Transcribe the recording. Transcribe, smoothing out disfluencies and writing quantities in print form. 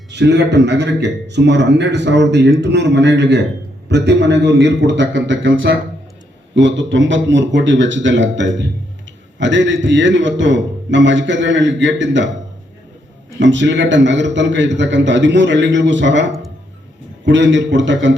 ಶಿಡ್ಲಘಟ್ಟ ನಗರಕ್ಕೆ ಸುಮಾರು 12,800 ಮನೆಗಳಿಗೆ ಪ್ರತಿ ಮನೆಗೂ ನೀರು ಕೊಡ್ತಕ್ಕಂಥ ಕೆಲಸ ಇವತ್ತು 93 ಕೋಟಿ ವೆಚ್ಚದಲ್ಲಿ ಆಗ್ತಾ ಇದೆ. ಅದೇ ರೀತಿ ಏನಿವತ್ತು ನಮ್ಮ ಅಜಕದ್ರನಹಳ್ಳಿ ಗೇಟಿಂದ ನಮ್ಮ ಶಿಡ್ಲಘಟ್ಟ ನಗರ ತನಕ ಇರ್ತಕ್ಕಂಥ 13 ಹಳ್ಳಿಗಳಿಗೂ ಸಹ ಕುಡಿಯೋ ನೀರು ಕೊಡ್ತಕ್ಕಂಥ.